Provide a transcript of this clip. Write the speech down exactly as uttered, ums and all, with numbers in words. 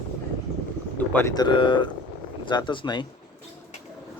दुपारी तर जातच नाही.